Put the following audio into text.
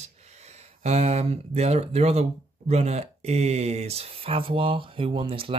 The other runner is Favour, who won this